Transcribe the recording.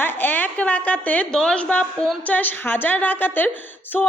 এক রাকাতে 10 বা 50,000 রাকাতের।